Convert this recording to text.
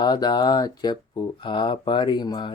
చెప్పు ఆ పరిమళ.